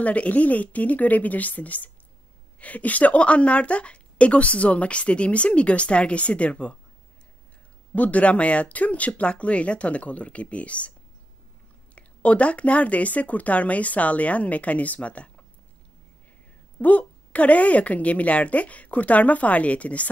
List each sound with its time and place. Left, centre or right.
0.0 s a woman's voice: left
7.9 s a woman's voice: left
11.9 s a woman's voice: left
16.8 s a woman's voice: left